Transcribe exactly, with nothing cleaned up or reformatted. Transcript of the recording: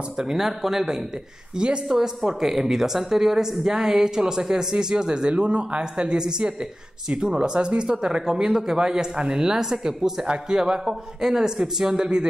A terminar con el veinte. Y esto es porque en videos anteriores ya he hecho los ejercicios desde el uno hasta el diecisiete. Si tú no los has visto, te recomiendo que vayas al enlace que puse aquí abajo en la descripción del video.